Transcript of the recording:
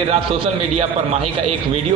रात social media पर माही का एक वीडियो।